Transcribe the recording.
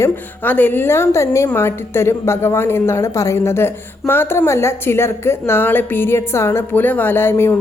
അതെല്ലാം തന്നെ മാറ്റിത്തരും ഭഗവാൻ എന്നാണ് പറയുന്നത്. മാത്രമല്ല, ചിലർക്ക് നാളെ പീരിയഡ്സ് ആണ്, പുലവാലായ്മയുണ്ട്.